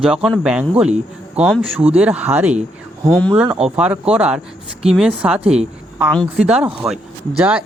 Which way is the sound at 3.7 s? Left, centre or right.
Centre.